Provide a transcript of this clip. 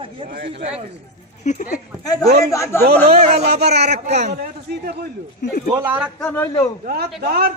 গোল গোল হয়ে গেল আবার আরেকখান গোল, আরেকখান হইলো।